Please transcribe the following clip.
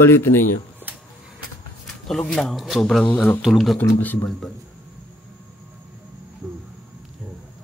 Balitin ninyo. Tulog na, oh. Sobrang ano, tulog na tulog na si Balbal.